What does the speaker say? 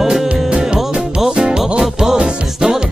Hop, hop, hop, hop, hop.